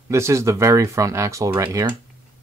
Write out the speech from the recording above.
This is the very front axle right here.